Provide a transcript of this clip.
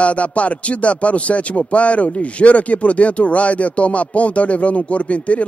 Da partida para o sétimo páreo, ligeiro aqui por dentro, o Rider toma a ponta, levando um corpo inteiro.